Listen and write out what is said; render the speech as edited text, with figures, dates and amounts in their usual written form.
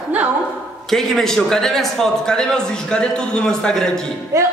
Não. Quem que mexeu? Cadê minhas fotos? Cadê meus vídeos? Cadê tudo no meu Instagram aqui?